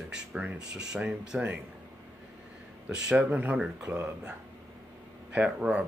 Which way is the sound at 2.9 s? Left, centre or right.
Centre.